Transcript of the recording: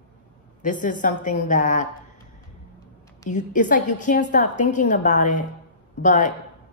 This is something that it's like you can't stop thinking about it, but